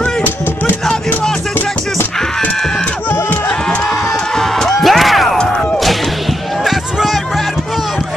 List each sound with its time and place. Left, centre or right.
3.1 s music: left
4.4 s a sound: centre
4.7 s music: centre
6.6 s run: centre